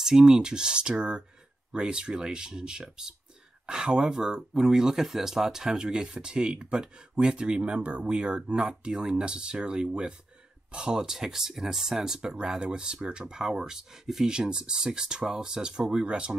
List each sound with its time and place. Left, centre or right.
0.0 s speech: centre